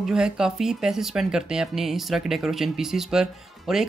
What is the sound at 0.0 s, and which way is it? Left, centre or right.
Speech, centre.